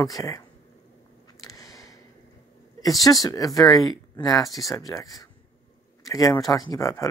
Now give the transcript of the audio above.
Okay. It's just a very nasty subject. Again, we're talking about